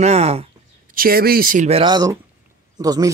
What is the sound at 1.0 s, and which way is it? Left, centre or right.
Speech, right.